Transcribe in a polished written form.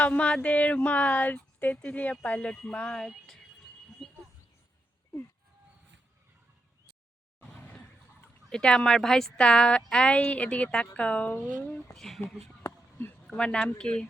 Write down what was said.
আমাদের মাঠ, তেঁতুলিয়া পাইলট মাঠ। এটা আমার ভাইস্তা। এই এদিকে তাকাও, তোমার নাম কি?